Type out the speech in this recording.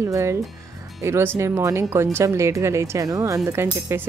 World. ఈరోజు నేను morning కొంచెం లేట్గా లేచాను, అందుకని చెప్పేసి.